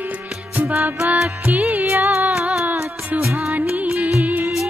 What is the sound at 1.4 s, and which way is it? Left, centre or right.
Music, right.